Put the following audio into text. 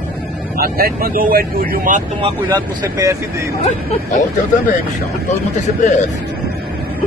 Até mandou o Gilmar tomar cuidado com o CPF dele. Ó, o teu também, bichão. Todo mundo tem CPF.